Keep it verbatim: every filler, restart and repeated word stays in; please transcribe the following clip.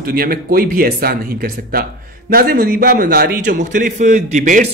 दुनिया में कोई भी ऐसा नहीं कर सकता। नाज़रीन, मुनीबा मज़ारी जो मुख्तलिफ डिबेट्स।